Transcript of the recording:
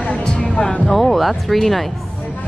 Oh, that's really nice.